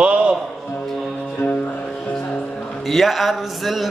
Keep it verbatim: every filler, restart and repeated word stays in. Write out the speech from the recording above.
يا أرز.